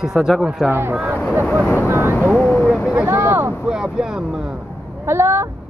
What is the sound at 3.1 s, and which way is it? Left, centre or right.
Speech, right.